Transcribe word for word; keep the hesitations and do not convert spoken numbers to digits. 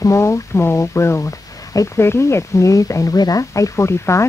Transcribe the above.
Small, Small World. eight thirty, it's news and weather. eight forty-five.